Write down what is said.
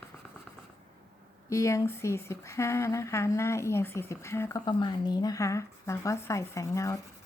เอียง 45 นะคะ หน้าเอียง 45 ก็ประมาณนี้นะคะ เราก็ใส่แสงเงา